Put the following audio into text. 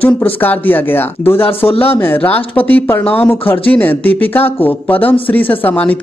पुरस्कार दिया गया। 2016 में राष्ट्रपति प्रणब मुखर्जी ने दीपिका को पद्मश्री से सम्मानित।